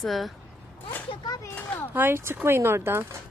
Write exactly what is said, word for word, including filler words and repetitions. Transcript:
Ben çıkabiliyorum. Hayır, çıkmayın oradan.